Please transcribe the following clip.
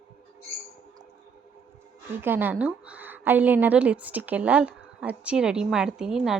ಈಗ ನಾನು eyeliner, lipstick ಎಲ್ಲ ಹಚ್ಚಿ ರೆಡಿ ಮಾಡ್ತೀನಿ. ನಾನು.